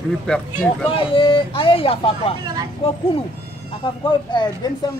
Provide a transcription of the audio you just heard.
Perturbe. O kɔrɔ ye a ye yafa quoi, ko kunu a ka fɔ ko denmisɛnninw.